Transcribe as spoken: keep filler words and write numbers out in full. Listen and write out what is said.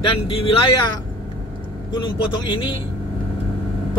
Dan di wilayah Gunung Potong ini.